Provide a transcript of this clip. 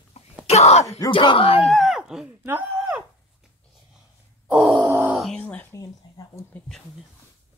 God, You die! No! Oh! You left me and say that was big chungus.